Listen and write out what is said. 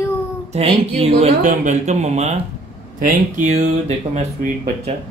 Thank you, welcome welcome mama, thank you. देखो मैं sweet बच्चा।